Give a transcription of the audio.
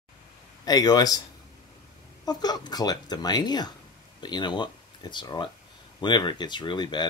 Hey guys, I've got kleptomania, but you know what? It's alright. Whenever it gets really bad,